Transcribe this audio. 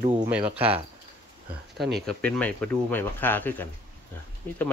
ดู่ไม้มะค่า ทางนี้ก็เป็นไม้ประดู่ไม้มะค่าคือกัน มีแต่ไม้